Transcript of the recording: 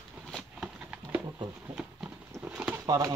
Ano to? Parang.